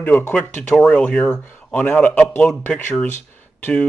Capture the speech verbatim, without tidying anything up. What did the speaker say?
Do a quick tutorial here on how to upload pictures to